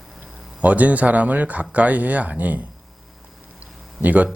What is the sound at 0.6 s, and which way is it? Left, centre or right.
Speech, right.